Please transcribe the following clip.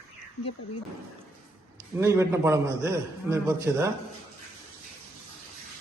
இங்கே பாரு. இன்னைக்கு வெட்டின பழமா அது? இன்னைக்கு பறிச்சதா?